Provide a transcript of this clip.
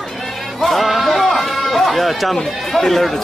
Ya, cham, pillar.